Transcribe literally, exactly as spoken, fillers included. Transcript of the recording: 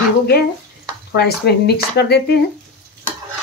हो गया है, थोड़ा इसमें मिक्स कर देते हैं।